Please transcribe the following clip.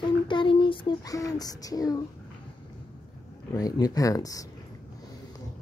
And Daddy needs new pants too. Right, new pants.